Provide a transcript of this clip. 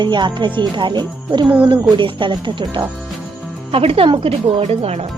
യാത്ര ചെയ്താൽ ഒരു മൂന്നും കൂടിയ സ്ഥലത്തെത്തുട്ടോ. അവിടെ നമുക്കൊരു ബോർഡ് കാണാം.